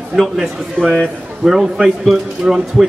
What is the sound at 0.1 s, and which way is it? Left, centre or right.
A man's voice, centre.